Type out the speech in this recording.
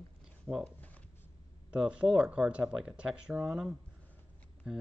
Well, the full art cards have like a texture on them.